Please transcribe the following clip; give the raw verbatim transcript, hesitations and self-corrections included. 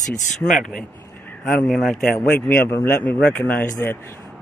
He'd smack me. I don't mean like that. Wake me up and let me recognize that.